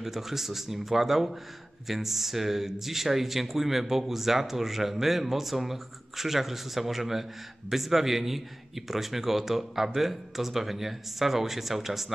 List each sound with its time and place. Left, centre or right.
0.0 s a man's voice: centre